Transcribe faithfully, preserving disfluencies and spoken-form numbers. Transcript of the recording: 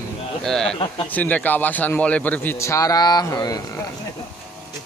Eh, sinde kawasan mulai berbicara.